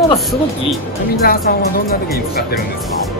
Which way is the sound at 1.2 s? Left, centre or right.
Left.